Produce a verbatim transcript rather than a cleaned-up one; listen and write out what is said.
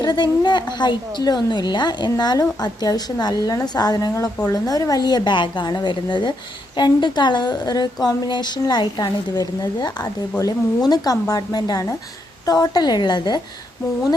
അത്ര തന്നെ ഹൈറ്റിലൊന്നുമില്ല, എന്നാലും അത്യാവശ്യം നല്ലോണം സാധനങ്ങളൊക്കെ കൊള്ളുന്ന ഒരു വലിയ ബാഗാണ് വരുന്നത്. രണ്ട് കളർ കോമ്പിനേഷനിലായിട്ടാണ് ഇത് വരുന്നത്. അതേപോലെ മൂന്ന് കമ്പാർട്ട്മെൻറ്റാണ് ടോട്ടൽ ഉള്ളത്. മൂന്ന്.